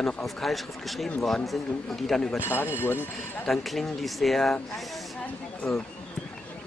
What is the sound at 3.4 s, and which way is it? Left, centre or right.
Speech, centre.